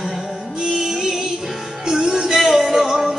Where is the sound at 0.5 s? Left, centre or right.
Centre.